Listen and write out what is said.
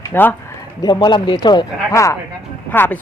เนาะเดี๋ยวหมอลำเดโชพาไป